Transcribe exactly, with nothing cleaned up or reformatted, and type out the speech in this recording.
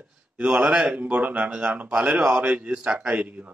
ഇത് വളരെ ഇമ്പോർട്ടന്റ് ആണ്, കാരണം പലരും ആവറേജ് സ്റ്റക്കായിരിക്കുന്നു.